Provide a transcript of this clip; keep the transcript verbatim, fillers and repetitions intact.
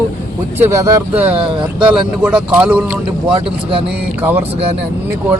వచ్చే వ్యర్థ వ్యర్థాలన్నీ కూడా కాలువల నుండి బాటిల్స్ కానీ కవర్స్ కానీ అన్నీ కూడా.